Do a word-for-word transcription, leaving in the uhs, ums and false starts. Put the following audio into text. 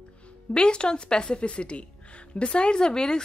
Based on specificity, besides the various